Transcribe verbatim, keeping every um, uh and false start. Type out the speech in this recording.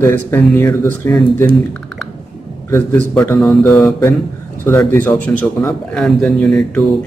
The S Pen near to the screen and then press this button on the pen so that these options open up, and then you need to